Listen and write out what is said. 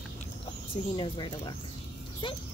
So he knows where to look. Sit.